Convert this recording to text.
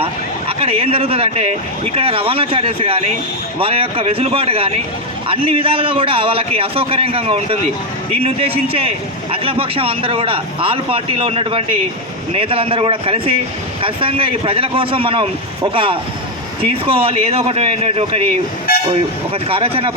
అక్కడ ఏం జరుగుతుందంటే ఇక్కడ రవాణా ఛార్జెస్ కానీ వాళ్ళ యొక్క వెసులుబాటు కానీ అన్ని విధాలుగా కూడా వాళ్ళకి అసౌకర్యంగా ఉంటుంది. దీన్ని ఉద్దేశించే అఖిలపక్షం అందరూ కూడా ఆల్ పార్టీలో ఉన్నటువంటి నేతలందరూ కూడా కలిసి ఖచ్చితంగా ఈ ప్రజల కోసం మనం ఒక తీసుకోవాలి, ఏదో ఒకటి కార్యాచరణ.